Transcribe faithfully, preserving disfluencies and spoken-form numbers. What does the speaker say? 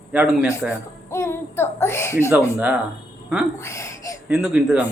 యాడుంది మీ అక్క? ఇంట్లో. ఇంట్లో ఉందా? ఆ? ఎందుకు ఇంతగా?